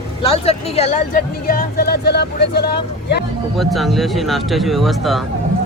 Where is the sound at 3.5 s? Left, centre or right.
Centre.